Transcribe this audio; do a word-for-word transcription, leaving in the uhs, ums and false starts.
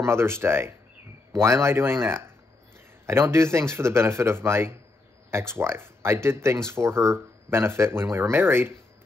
Mother's Day. Why am I doing that? I don't do things for the benefit of my ex-wife. I did things for her benefit when we were married.